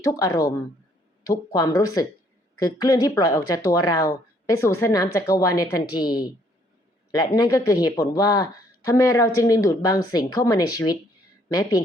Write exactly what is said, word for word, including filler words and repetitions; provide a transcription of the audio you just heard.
ทุกอารมณ์ ทุกความรู้สึก คือคลื่นที่ปล่อยออกจากตัวเราไปสู่สนามจักรวาลในทันที และนั่นก็คือเหตุผลว่าทำไมเราจึงดึงดูดบางสิ่งเข้ามาในชีวิต แม้เพียง